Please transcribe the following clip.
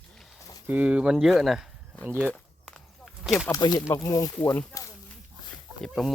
คือมันเยอะนะ มันเยอะ เก็บเอาไปเห็ดบักม่วงกวน เก็บบัก